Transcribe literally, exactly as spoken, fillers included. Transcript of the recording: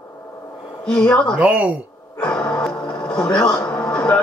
嫌だ。 No. 俺は。